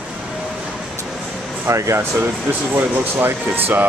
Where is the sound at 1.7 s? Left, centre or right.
Right.